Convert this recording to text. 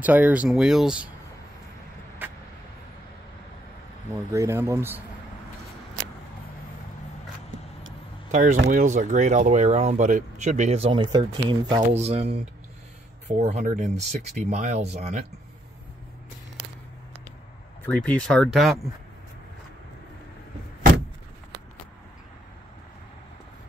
Tires and wheels. More great emblems. Tires and wheels are great all the way around, but it should be. It's only 13,460 miles on it. Three-piece hardtop.